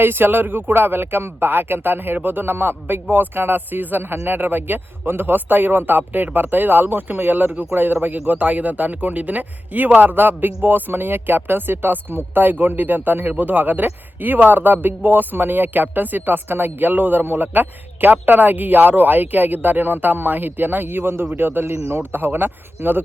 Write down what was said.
Guys, ಎಲ್ಲರಿಗೂ ಕೂಡ welcome back ಅಂತ ಹೇಳ್ಬೋದು. ನಮ್ಮ big boss Kannada season 12ರ ಬಗ್ಗೆ ಒಂದು ಹೊಸದಾಗಿರುವಂಥ ಅಪ್ಡೇಟ್ ಬರ್ತಾ ಇದೆ. ಆಲ್ಮೋಸ್ಟ್ ನಿಮಗೆ ಎಲ್ಲರಿಗೂ ಕೂಡ ಇದರ ಬಗ್ಗೆ ಗೊತ್ತಾಗಿದೆ ಅಂತ ಅನ್ಕೊಂಡಿದ್ದೀನಿ. ಈ ವಾರದ ಬಿಗ್ ಬಾಸ್ ಮನೆಯ ಕ್ಯಾಪ್ಟನ್ಸಿ ಟಾಸ್ಕ್ ಮುಕ್ತಾಯಗೊಂಡಿದೆ ಅಂತ ಹೇಳ್ಬೋದು. ಹಾಗಾದ್ರೆ ಈ ವಾರದ ಬಿಗ್ ಬಾಸ್ ಮನೆಯ ಕ್ಯಾಪ್ಟನ್ಸಿ ಟಾಸ್ಕ್ ಅನ್ನ ಗೆಲ್ಲುವುದರ ಮೂಲಕ ಕ್ಯಾಪ್ಟನ್ ಆಗಿ ಯಾರು ಆಯ್ಕೆಯಾಗಿದ್ದಾರೆ ಅನ್ನುವಂತಹ ಮಾಹಿತಿಯನ್ನ ಈ ಒಂದು ವಿಡಿಯೋದಲ್ಲಿ ನೋಡ್ತಾ ಹೋಗೋಣ. ಅದು.